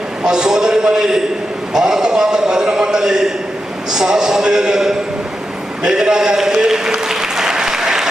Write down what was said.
మా సోదరిమణి భారతమాత భజన మండలి సహ సంయోజక్ మేఘనా గారికి.